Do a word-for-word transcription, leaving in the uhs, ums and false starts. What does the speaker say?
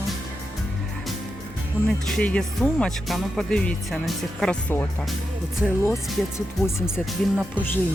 У них ще є сумочка, ну подивіться на цих красоток. Оцей лос п'ятсот вісімдесят, він на пружині.